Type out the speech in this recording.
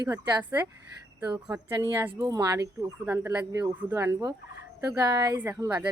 খরচা আছে, তো খরচা নিয়ে আসবো। মার একটু ওষুধ আনতে লাগবে, ওষুধও আনবো। তো গাইজ এখন বাজার।